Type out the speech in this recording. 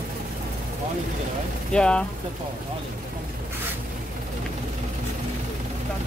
All in together, right? Yeah. Step forward, all in. Come.